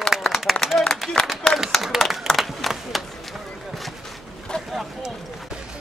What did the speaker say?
Бля, Никит руками сыграл.